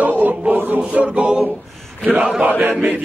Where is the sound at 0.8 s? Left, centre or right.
Right.